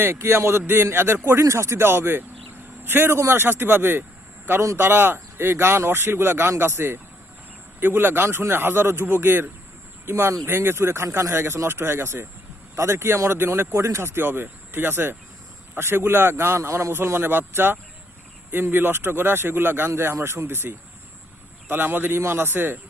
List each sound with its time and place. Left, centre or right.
0.2 s speech: right
1.4 s speech: right
19.9 s speech: right